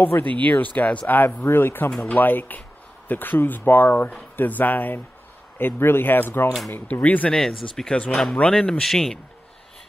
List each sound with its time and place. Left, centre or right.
0.0 s speech: left
1.9 s speech: centre
2.1 s speech: left
6.9 s speech: left
7.3 s speech: centre
7.9 s speech: centre
8.8 s speech: centre